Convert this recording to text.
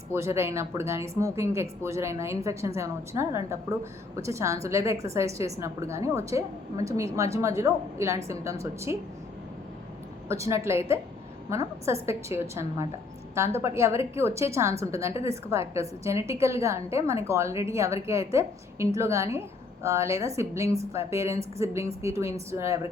Exposure అయినప్పుడు కానీ, స్మోకింగ్కి exposure అయినా, ఇన్ఫెక్షన్స్ ఏమైనా వచ్చినా అలాంటప్పుడు వచ్చే ఛాన్స్, లేదా ఎక్సర్సైజ్ చేసినప్పుడు కానీ వచ్చే మంచి మీ మధ్య మధ్యలో ఇలాంటి సిమ్టమ్స్ వచ్చినట్లయితే మనం సస్పెక్ట్ చేయొచ్చు అనమాట. దాంతోపాటు ఎవరికి వచ్చే ఛాన్స్ ఉంటుంది అంటే రిస్క్ ఫ్యాక్టర్స్ జెనెటికల్గా అంటే మనకి ఆల్రెడీ ఎవరికి అయితే ఇంట్లో కానీ లేదా సిబ్లింగ్స్, పేరెంట్స్కి, సిబ్లింగ్స్కి, ట్విన్స్ ఎవరికి.